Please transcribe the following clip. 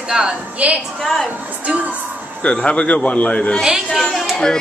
Go. Yeah, to go. Let's do this. Good. Have a good one, ladies. Thank you.